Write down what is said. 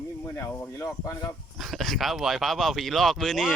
มีมือแนวผีลอกก่อนครับ ครับบอยพาเบาผีลอกมือนี่